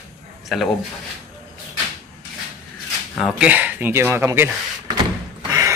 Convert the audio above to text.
Sa loob. Okay, thank you mga kamukil.